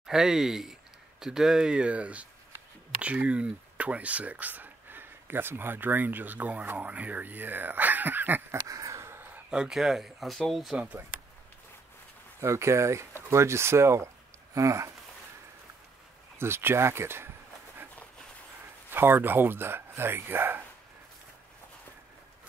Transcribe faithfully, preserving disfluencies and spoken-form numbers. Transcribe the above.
Hey, today is June twenty-sixth. Got some hydrangeas going on here, yeah. Okay, I sold something. Okay, what'd you sell? Huh. This jacket. It's hard to hold the, there you go.